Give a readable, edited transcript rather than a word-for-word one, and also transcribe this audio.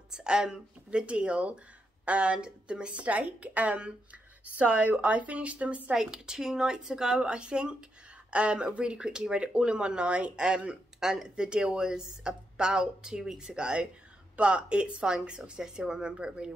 The Deal and The Mistake. So I finished The Mistake 2 nights ago, I think. I really quickly read it all in one night, and The Deal was about 2 weeks ago, but it's fine because obviously I still remember it really